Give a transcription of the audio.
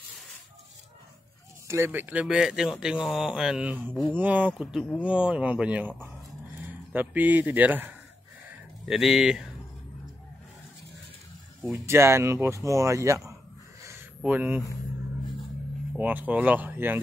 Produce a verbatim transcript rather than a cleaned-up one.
Kelebek-kelebek tengok-tengok kan, bunga, kutu bunga memang banyak. Tapi tu dia lah. Jadi hujan pun semua ajak pun orang sekolah yang.